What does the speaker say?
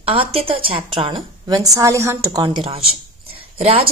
ആദ്യത്തെ ചാപ്റ്ററാണ് When Salihan took on the Raj. Raj.